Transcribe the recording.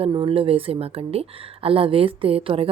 నూనెలో వేసేయమాకండి. అలా వేస్తే త్వరగా.